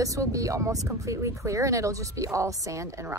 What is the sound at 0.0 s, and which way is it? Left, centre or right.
Speech, right.